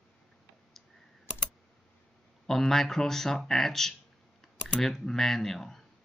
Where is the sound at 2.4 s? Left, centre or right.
Centre.